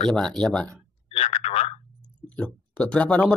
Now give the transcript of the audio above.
Iya, Pak. Iya, Pak. Yang kedua? Loh, berapa nomor?